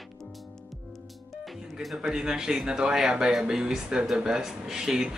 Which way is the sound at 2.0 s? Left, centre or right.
Centre.